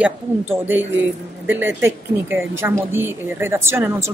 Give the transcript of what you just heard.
Appunto delle tecniche, diciamo, di redazione non soltanto.